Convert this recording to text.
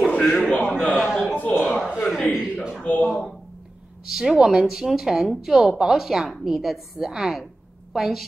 使我们的工作顺利成功，使我们清晨就饱享你的慈爱，欢喜。